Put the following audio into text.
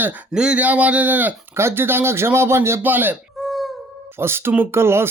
నీ దేవాలయ ఖచ్చితంగా క్షమాపణ చెప్పాలి. ఫస్ట్ ముక్క లాస్ట్.